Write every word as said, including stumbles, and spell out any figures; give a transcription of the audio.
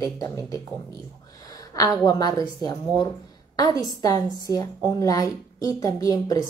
Directamente conmigo. Hago amarres de amor a distancia, online y también presencial.